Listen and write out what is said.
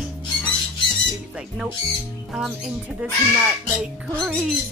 Baby's like, nope, I'm into this nut like crazy.